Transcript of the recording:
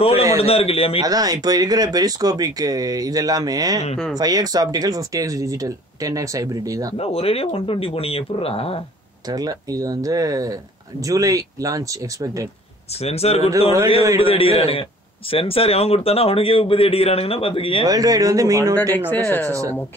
ப்ரோல மட்டும் தான் இருக்கு இல்லையா? அதான் இப்போ இருக்கிற பெரிஸ்கோபிக் இது எல்லாமே 5x optical, 50x digital, 10x hybrid. இதுதான். என்ன ஒரேடியா 120 போனீங்க, எப்படிடா? தெரியல. இது வந்து July launch expected. Sensor கொடுத்தவனுக்கே உபதி அடிக்கிறானுங்க. Sensor எவன் கொடுத்தானோ அவனுக்கே உபதி அடிக்கிறானுங்கன்னா பாத்துக்கீங்க. வேர்ல்டு வைடு வந்து மீ நோட் 100x.